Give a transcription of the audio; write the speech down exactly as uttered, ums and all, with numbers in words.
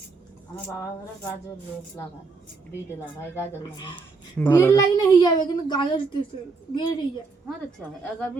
আমার বাবা ঘরে গাজর রোজ লাগায়, বিট লাগায়, গাজর লাগায়। ভালো। বিট লাগিলে হয়ে যাবে, কিন্তু গাজর বিট হয়ে যায়। হ্যাঁ, আচ্ছা। এগা।